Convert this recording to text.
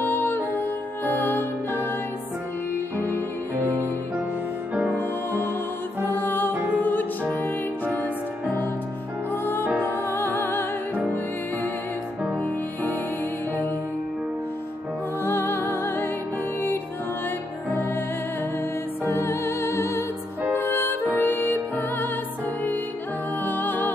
All around I see. O thou who changest not, abide with me. I need thy presence every passing hour.